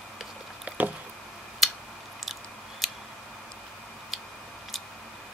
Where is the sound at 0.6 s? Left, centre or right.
Right.